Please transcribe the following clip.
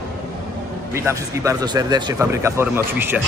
Witam wszystkich bardzo serdecznie, Fabryka Formy oczywiście.